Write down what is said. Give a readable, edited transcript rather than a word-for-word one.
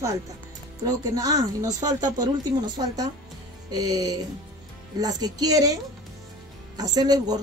Falta. Creo que no. Ah, y nos falta, por último, nos falta las que quieren hacerle.